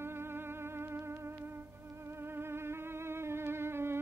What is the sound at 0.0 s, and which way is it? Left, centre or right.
Music, right.